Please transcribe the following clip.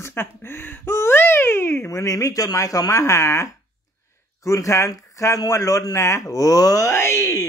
อุ้ย มื้อนี้มีจดหมายเข้ามาหา คุณค้างค่างวดรถนะ โอ้ย